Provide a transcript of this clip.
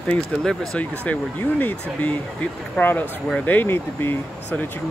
Things delivered so you can stay where you need to be, get the products where they need to be so that you can